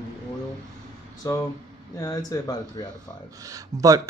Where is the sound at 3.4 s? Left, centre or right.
Centre.